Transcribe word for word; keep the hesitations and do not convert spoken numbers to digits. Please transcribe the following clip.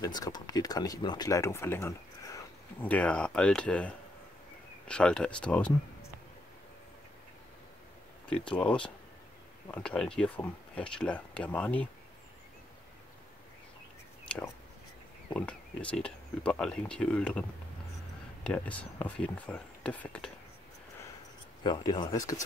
Wenn es kaputt geht, kann ich immer noch die Leitung verlängern. Der alte Schalter ist draußen. Sieht so aus. Anscheinend hier vom Hersteller Germani. Ja. Und ihr seht, überall hängt hier Öl drin. Der ist auf jeden Fall defekt. Ja, den haben wir festgezogen.